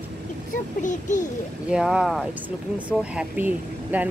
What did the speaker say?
It's so pretty. Yeah, it's looking so happy. Then.